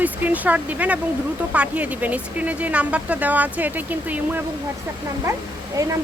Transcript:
Screenshot দিবেন এবং দ্রুত পাঠিয়ে দিবেন। স্ক্রিনে যে নাম্বারটা দেওয়া আছে এটা কিন্তু ইমো এবং হোয়াটসঅ্যাপ নাম্বার। এই নাম্বার।